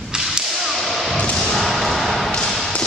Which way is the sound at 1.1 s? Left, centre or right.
Centre.